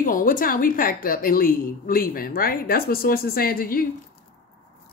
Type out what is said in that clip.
On? What time we packed up and leaving, right? That's what Source is saying to you.